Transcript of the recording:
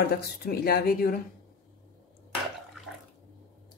Bardak sütümü ilave ediyorum.